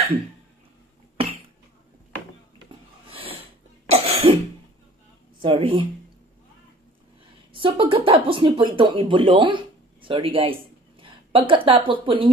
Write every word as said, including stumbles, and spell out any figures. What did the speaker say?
Sorry. So pagkatapos niyo po itong ibulong, sorry guys, pagkatapos po ninyo